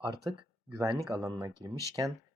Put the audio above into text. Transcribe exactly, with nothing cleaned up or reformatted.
Artık güvenlik alanına girmişken.